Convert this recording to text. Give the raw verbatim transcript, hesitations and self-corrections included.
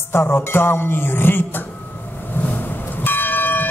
Стародавній рід.